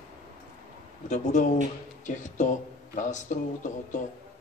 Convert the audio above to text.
Kdo budou těchto nástrojů tohoto